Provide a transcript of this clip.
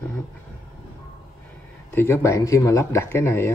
Đó. Thì các bạn khi mà lắp đặt cái này.